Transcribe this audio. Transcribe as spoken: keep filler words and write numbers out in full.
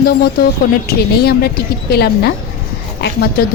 মতো কোনো ট্রেনেই আমরা টিকিট পেলাম না, একমাত্র।